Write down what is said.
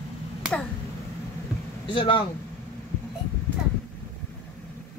Ito. Isa lang. Ito.